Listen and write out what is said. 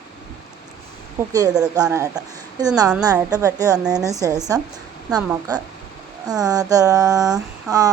Cook ചെയ്തെടുക്കാനായിട്ട്. ഇത് നന്നായിട്ട് പറ്റി വന്നതിന് ശേഷം നമുക്ക്.